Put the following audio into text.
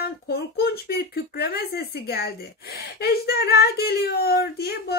Korkunç bir kükreme sesi geldi. "Ejderha geliyor!" diye.